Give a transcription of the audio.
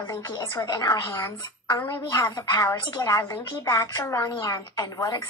Linky is within our hands. Only we have the power to get our Linky back from Ronnie Anne. And what